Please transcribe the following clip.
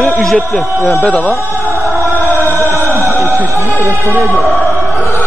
Ücretli, yani bedava. Çeşmeyi restore ediyor.